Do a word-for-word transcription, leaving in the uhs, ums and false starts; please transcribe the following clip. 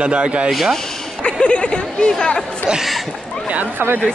Naar daar kijken. Peace out. Ja, dan gaan we doei.